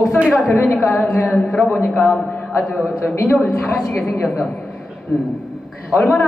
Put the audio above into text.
목소리가 들어보니까 아주 민요를 잘하시게 생겨서 얼마나.